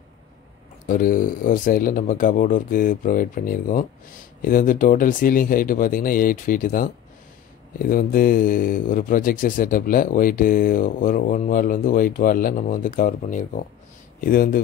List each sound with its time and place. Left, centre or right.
0.8 s speech: left